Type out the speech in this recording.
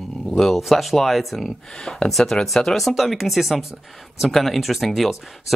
little flashlights and etc., etc. Sometimes you can see some kind of interesting deals.